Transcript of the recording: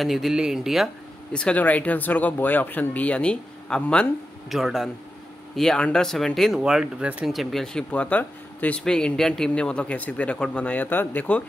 New Delhi, India. इसका जो right answer होगा वो है ऑप्शन बी यानी अम्मान, जॉर्डन। ये under 17 world wrestling championship हुआ था, तो इस पर इंडियन टीम ने मतलब कह सकते रिकॉर्ड बनाया था। देखो।